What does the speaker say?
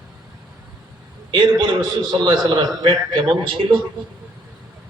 এরপরে রাসূল সাল্লাল্লাহু আলাইহি সাল্লামের পেট কেমন ছিল?